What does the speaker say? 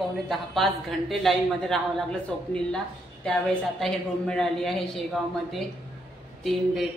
9:45, 5 घंटे लाईनमध्ये राहावं लागलं स्वप्नीलला. त्यावेळेस आता हे रूम मिळाली आहे शेगावमध्ये, 3 बेड.